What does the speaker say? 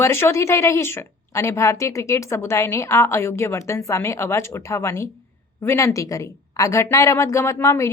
વર્ષોથી થઈ રહી છે અને ભારતીય ક્રિકેટ સમુદાયને આ અયોગ્ય વર્તન સામે અવાજ ઉઠાવવાની વિનંતી કરી. આ ઘટનાએ રમતગમતમાં.